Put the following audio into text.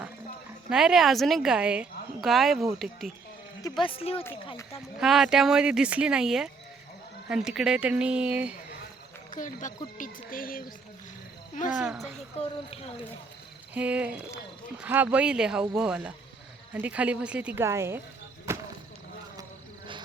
नाही रे, अजून एक गाय आहे. गाय आहे बहुतेक ती. ती बसली होती खाली त्यामुळे. हा, त्यामुळे ती दिसली नाहीये. आणि तिकडे त्यांनी कडबा कुट्टीचं ते हे मशीनचं हे करून ठेवलं. हे हा बैल आहे, हा उभावाला, आणि ती खाली बसली ती गाय आहे.